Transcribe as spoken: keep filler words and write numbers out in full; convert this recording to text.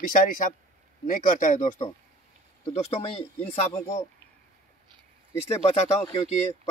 विषारी सांप नहीं करता है दोस्तों। तो दोस्तों मैं इन सांपों को इसलिए बचाता हूँ क्योंकि।